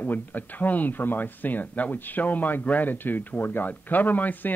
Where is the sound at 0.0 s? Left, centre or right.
Left.